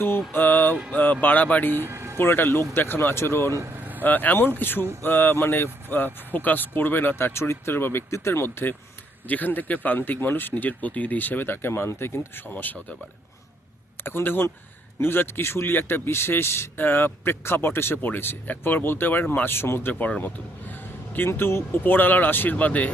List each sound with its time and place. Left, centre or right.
0.3 s mantra: left
0.9 s speech: left
1.8 s vehicle: right
2.1 s speech: left
3.7 s vehicle: right
4.0 s speech: left
9.2 s speech: left
12.5 s speech: left
14.0 s speech: left
19.9 s a man's voice: left